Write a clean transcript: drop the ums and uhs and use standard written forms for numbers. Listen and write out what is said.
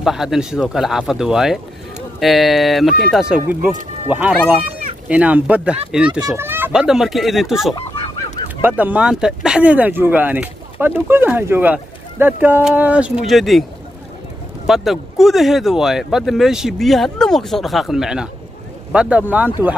Bax haddana sidoo kale xaafadda waaye. Marka intaasaa gudbo, waxaan rabaa inaan badda idin tuso. Badda markii idin tuso, badda maanta dhexdeedaan joogaa, ani badda gudahaan joogaa. Dadkaas mujadiin badda gudaheeda waaye. Badda meeshii biyaha dhan waa ka soo dhaqaaqin, macnaha badda maanta.